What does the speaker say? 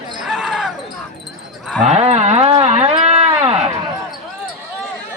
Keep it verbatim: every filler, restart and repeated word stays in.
ఆ, ఆ, ఆ.